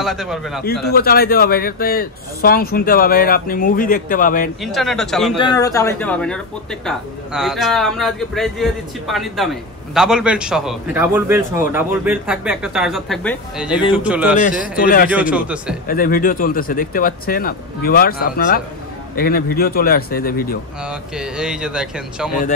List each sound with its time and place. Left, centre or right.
0.0 s speech: centre
0.9 s speech: left
4.6 s speech: centre
14.4 s speech: left
15.0 s speech: centre
15.9 s speech: left
20.8 s speech: centre